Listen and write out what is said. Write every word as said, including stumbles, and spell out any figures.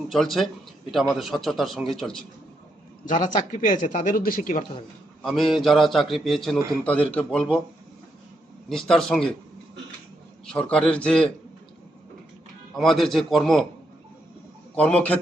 চলছে, এটা আমাদের স্বচ্ছতার সঙ্গে চলছে। যারা চাকরি পেয়েছে তাদের উদ্দেশ্যে কি বার্তা থাকবে? আমি যারা চাকরি পেয়েছে নতুন, তাদেরকে বলবো নিষ্ঠার সঙ্গে সরকারের যে আমাদের যে কর্ম কর্মক্ষেত্র।